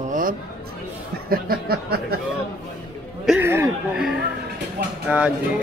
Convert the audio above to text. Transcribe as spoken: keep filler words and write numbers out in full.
हाँ जी।